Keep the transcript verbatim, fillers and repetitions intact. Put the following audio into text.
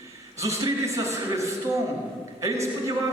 Зустрітися з Христом. А він сподівався.